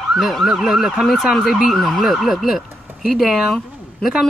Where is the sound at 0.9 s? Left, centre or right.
Centre.